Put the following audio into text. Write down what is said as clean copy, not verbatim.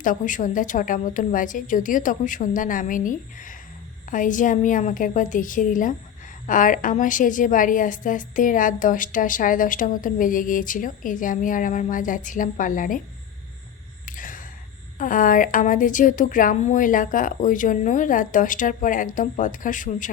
তখন সন্ধ্যা 6টা মতন বাজে, যদিও তখন সন্ধ্যা নামেনি। এই যে আমি আমাকে একবার দেখিয়ে দিলাম। আর আমার সে যে বাড়ি আসতে আসতে রাত 10টা 10:30 মতন বেজে গিয়েছিলো। এই যে আমি আর আমার মা যাচ্ছিলাম পার্লারে। আর আমাদের যেহেতু গ্রাম্য এলাকা, ওই জন্য রাত 10টার পর একদম পথঘাট শুনশান।